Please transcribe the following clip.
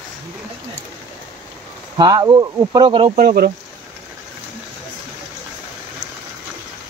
हाँ वो ऊपर करो, ऊपर करो।